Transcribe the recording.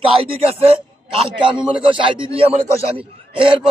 ID গেছে কালকে, আমি মনে করছি আইডি নিয়ে মনে করছি আমি এরপর।